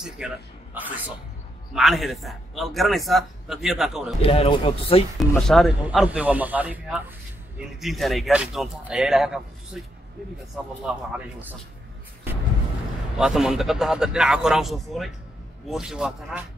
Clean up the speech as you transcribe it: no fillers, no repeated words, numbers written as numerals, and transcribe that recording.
Tafsiirkeeda akhriso, macnaheeda faham, waad garanaysaa qadiyadan ka warran. Ilaahayna wuxuu tusay mashaariq alardi wa maqaaribiha in diintan ay gaari doonta ayaa Ilahay halkaa ku tusay Nebiga sala Allahu calayhi wasalam. Waata mandiqada hadda dhinaca koraan soo fuulay, buurtii waa tanaa.